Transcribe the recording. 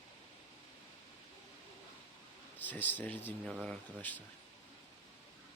Sesleri dinliyorlar arkadaşlar.